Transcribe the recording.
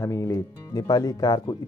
हामीले नेपाली कारको।